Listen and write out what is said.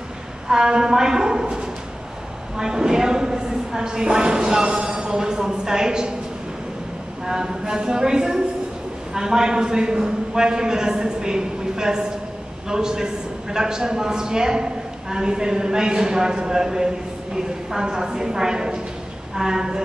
And Michael Heale, this is actually Michael's last performance on stage, for personal reasons. And Michael's been working with us since we first launched this production last year, and he's been an amazing guy to work with. He's a fantastic friend, and